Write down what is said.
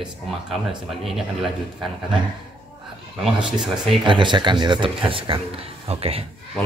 Pemakaman dan sebagainya ini akan dilanjutkan karena memang harus diselesaikan. Diselesaikan ya, tetap diselesaikan. Oke.